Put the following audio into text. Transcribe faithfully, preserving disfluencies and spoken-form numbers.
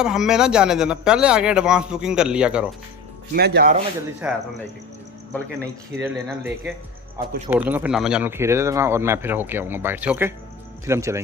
अब हमें ना जाने देना, पहले आगे एडवांस बुकिंग कर लिया करो। मैं जा रहा हूँ, मैं जल्दी से आया था लेके, बल्कि नहीं खीरे लेना, लेके आपको छोड़ दूंगा, फिर नाना जान को खीरे दे देना और मैं फिर होके आऊँगा बाहर से। ओके फिर हम चलेंगे।